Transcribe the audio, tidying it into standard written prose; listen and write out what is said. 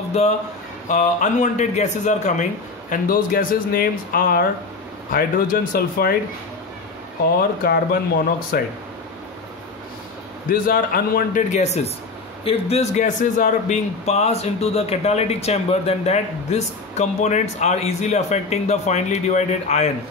The unwanted gases are coming, and those gases names are hydrogen sulfide or carbon monoxide. These are unwanted gases. If these gases are being passed into the catalytic chamber, then these components are easily affecting the finely divided iron.